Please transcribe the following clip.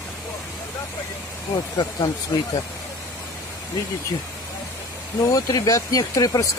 Вот как там смыто. Видите? Ну вот, ребят, некоторые проскочили.